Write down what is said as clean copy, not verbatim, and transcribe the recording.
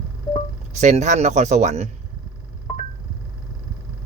เซ็นทรัลนครสวรรค์